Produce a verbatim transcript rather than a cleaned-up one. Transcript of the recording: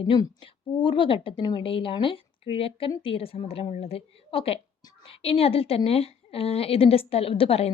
പൂർവ്വഘട്ടത്തിനുമിടയിലാണ് കിഴക്കൻ തീരസമതലമുള്ളത്. ഓക്കെ, ഇനി അതിൽ തന്നെ ഇതിന്റെ സ്ഥലം ഇത് പറയുന്നത്.